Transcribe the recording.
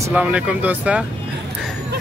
السلام علیکم دوستا.